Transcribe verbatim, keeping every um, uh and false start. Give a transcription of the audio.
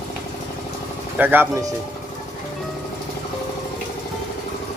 এটা গাব নিছি।